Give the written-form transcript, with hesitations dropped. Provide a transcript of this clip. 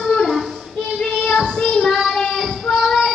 Y ríos y mares.